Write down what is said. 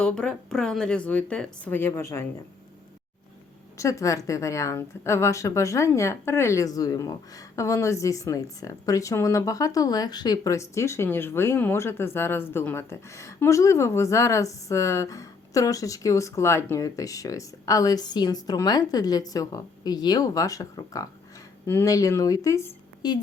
Добре проаналізуйте своє бажання. Четвертий варіант. Ваше бажання реалізуємо. Воно здійсниться. Причому набагато легше і простіше, ніж ви можете зараз думати. Можливо, ви зараз трошечки ускладнюєте щось, але всі інструменти для цього є у ваших руках. Не лінуйтесь.